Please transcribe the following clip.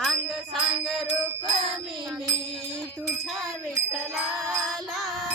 सांग सांग रुक्मिणी तुझ्या विठ्ठलाला.